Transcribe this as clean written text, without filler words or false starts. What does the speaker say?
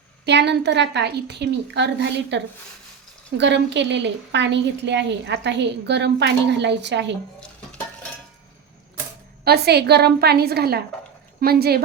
त्यानंतर आता इथे मी अर्धा लिटर गरम केलेले पाणी घेतले आहे. आता हे गरम पाणी घालायचे आहे. असे गरम पाणीच घाला म्हणजे.